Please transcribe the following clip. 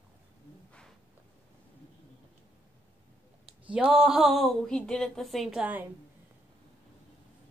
Yo, he did it at the same time.